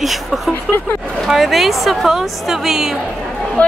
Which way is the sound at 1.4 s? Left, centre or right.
Centre.